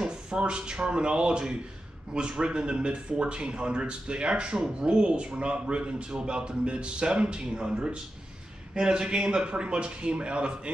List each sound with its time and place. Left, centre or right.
0.0 s a man's voice: right